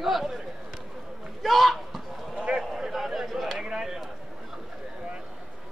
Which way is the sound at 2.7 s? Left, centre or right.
Centre.